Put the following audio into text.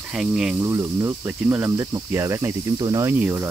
2000, lưu lượng nước là 95 lít một giờ. Bác này thì chúng tôi nói nhiều rồi.